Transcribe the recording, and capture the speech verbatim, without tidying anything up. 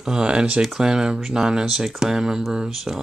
Uh, N S A clan members, non-N S A clan members, uh,